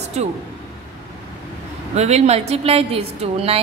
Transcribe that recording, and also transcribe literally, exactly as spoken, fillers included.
two. We will multiply these two. nine.